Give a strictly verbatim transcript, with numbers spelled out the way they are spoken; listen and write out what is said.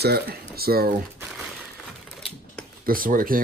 Set. So this is what it came.